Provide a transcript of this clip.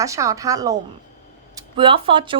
ชาวธาตุลม Wheel of Fortune.